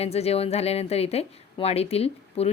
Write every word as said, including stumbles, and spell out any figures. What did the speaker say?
त्यांचं जेवण झाल्यानंतर इथे वाडीतील पुरुष.